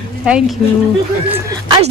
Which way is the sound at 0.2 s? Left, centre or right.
Centre.